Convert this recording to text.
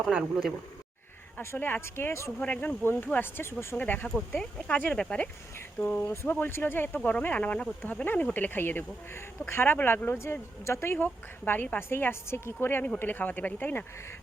তখন আলুগুলো দেবো। আসলে আজকে শুভর একজন বন্ধু আসছে শুভর সঙ্গে দেখা করতে কাজের ব্যাপারে। তো শুভ বলছিল যে এত গরমে রান্নাবান্না করতে হবে না, আমি হোটেলে খাইয়ে দেবো। তো খারাপ লাগলো যে যতই হোক বাড়ির পাশেই আসছে, কি করে আমি হোটেলে খাওয়াতে পারি, তাই না?